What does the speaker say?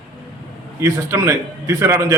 ఈ సిస్టమ్ని తీసుకురావడం.